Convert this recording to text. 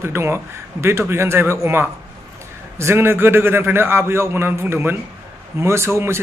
Topic दङ, बे टपिकआनो जाहैबाय अमा। जोंनो गोदो गोदायनिफ्रायनो आबै आबौमोनानो बुंदोंमोन मोसौ मैसो।